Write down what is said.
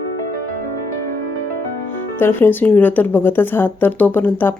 तर फ्रेंड्स, तुम्ही व्हिडिओ तर बघतच आहात, तर तोपर्यंत आपण.